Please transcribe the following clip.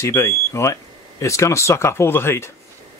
Right? It's going to suck up all the heat.